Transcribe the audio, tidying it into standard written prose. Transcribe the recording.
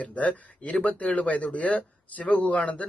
சேர்ந்த 27 வயதுடைய சிவகுகானந்தன்.